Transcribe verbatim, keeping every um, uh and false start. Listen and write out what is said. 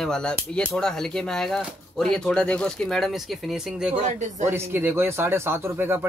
वाला ये थोड़ा हल्के में आएगा। और ये थोड़ा देखो इसकी मैडम, इसकी फिनिशिंग देखो और इसकी देखो, ये साढ़े सात रुपए का।